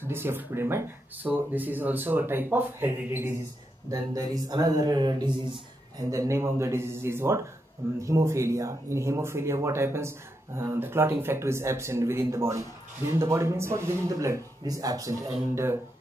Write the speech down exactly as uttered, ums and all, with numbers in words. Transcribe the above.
This you have to put in mind. So this is also a type of hereditary disease. Then there is another disease, and the name of the disease is what? Um, hemophilia. In hemophilia, what happens? Uh, the clotting factor is absent within the body. Within the body means what? Within the blood, it is absent, and uh,